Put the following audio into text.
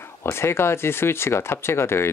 세 가지 스위치가 탑재가 되어